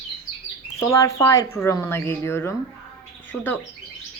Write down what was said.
Solar Fire programına geliyorum. Şurada.